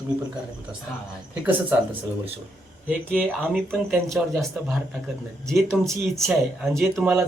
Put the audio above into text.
तुम्ही पण कारणीभूत असता. हा. हे कसं चालतं सगळं वर्षभर? हे की आम्ही पण त्यांच्यावर जास्त भार टाकत नाही. जे तुमची इच्छा आहे आणि जे तुम्हाला.